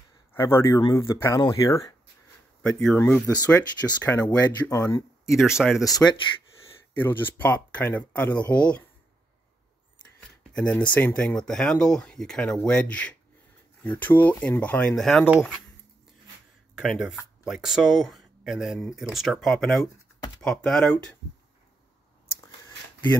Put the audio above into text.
I've already removed the panel here, but you remove the switch, just kind of wedge on either side of the switch. It'll just pop kind of out of the hole. And then the same thing with the handle. You kind of wedge your tool in behind the handle, kind of like so, and then it'll start popping out. Pop that out. The